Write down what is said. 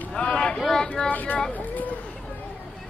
You're up, you're up, you're up.